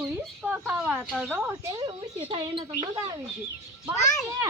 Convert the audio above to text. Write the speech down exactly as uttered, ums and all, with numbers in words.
હિંચકો ખાવા. તો જો કેવી ઊંચી થાય, એને તો મજા આવી ગઈ. બસ.